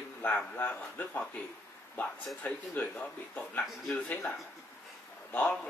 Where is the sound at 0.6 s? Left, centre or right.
Left.